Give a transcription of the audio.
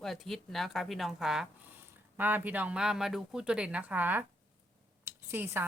อาทิตย์นะคะ พี่น้องคะ มาพี่น้องมาดูคู่ตัวเด่นนะคะ 4 3